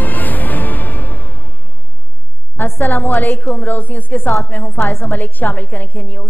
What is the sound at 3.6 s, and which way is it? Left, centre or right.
A woman's voice, left.